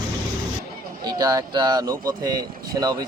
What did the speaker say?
এটা একটা নৌপথে সেনা অভিযান।